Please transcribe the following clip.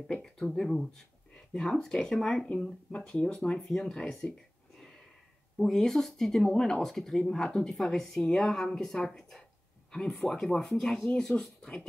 Back to the Roots. Wir haben es gleich einmal in Matthäus 9,34, wo Jesus die Dämonen ausgetrieben hat und die Pharisäer haben gesagt, haben ihm vorgeworfen, ja, Jesus treibt